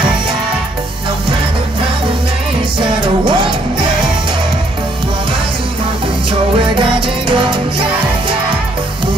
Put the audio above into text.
넌 파도 파도 매일 새로워. 월화수목금토일 가지고.